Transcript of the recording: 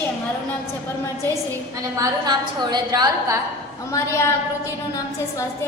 મારું નામ છે પરમાર જયશ્રી. અને મારું નામ છે ઓડેદરા અલ્પા. અમારી આ કૃતિનું નામ છે સ્વાસ્થ્ય.